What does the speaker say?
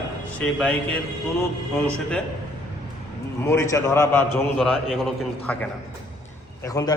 সেই বাইকের কোনো অংশতে মরিচা ধরা বা জং ধরা এগুলো কিন্তু থাকে না। এখন।